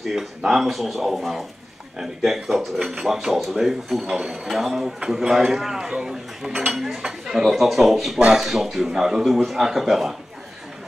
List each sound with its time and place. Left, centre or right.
0.0 s speech: centre
4.0 s speech: centre